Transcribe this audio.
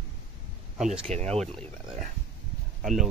I'm just kidding. I wouldn't leave that there. I'm no